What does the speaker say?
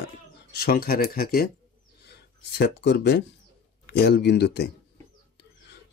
সংখ্যা রেখাকে ছেদ করবে এল বিন্দুতে।